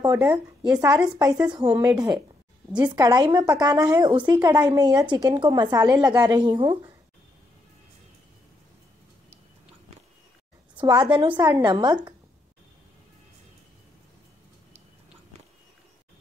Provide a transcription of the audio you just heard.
Powder. ये सारे spices homemade है। जिस कढ़ाई में पकाना है उसी कढ़ाई में यह चिकन को मसाले लगा रही हूँ। स्वाद अनुसार नमक,